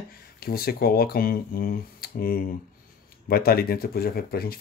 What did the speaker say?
Que você coloca um vai estar ali dentro depois já pra gente.